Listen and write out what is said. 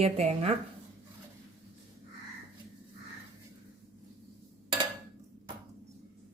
തേങ്ങ.